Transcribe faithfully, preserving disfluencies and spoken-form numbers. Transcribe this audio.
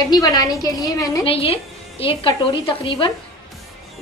चटनी बनाने के लिए मैंने ये एक कटोरी तकरीबन।